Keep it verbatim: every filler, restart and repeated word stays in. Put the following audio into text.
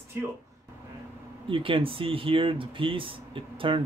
Steel. You can see here the piece, it turned.